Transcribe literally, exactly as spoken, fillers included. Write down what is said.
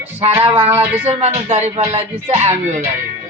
সারা বাংলাদেশের মানুষ দাঁড়িপাল্লা দিচ্ছে, আমিও দাঁড়িপাল্লা।